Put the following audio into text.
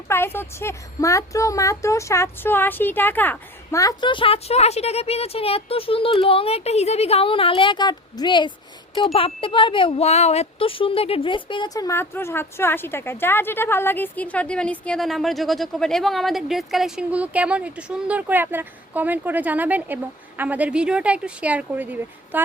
Price হচ্ছে মাত্র মাত্র 780 টাকা। মাত্র 780 টাকা পেয়ে যাচ্ছেন এত সুন্দর লং একটা হিজাবি গাউন, আলেয়া কাট ড্রেস। কেউ ভাবতে পারবে? ওয়াও, এত সুন্দর একটা ড্রেস পেয়ে যাচ্ছেন মাত্র 780 টাকা। যার যেটা ভালো লাগে স্ক্রিনশট দিবেন, স্ক্রিনে দেওয়া নাম্বারে যোগাযোগ করবেন এবং আমাদের ড্রেস কালেকশনগুলো কেমন একটু সুন্দর করে আপনারা কমেন্ট করে জানাবেন এবং আমাদের ভিডিওটা একটু শেয়ার করে দিবেন। তো।